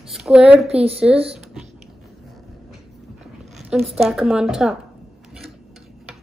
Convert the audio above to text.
Squared pieces and stack them on top.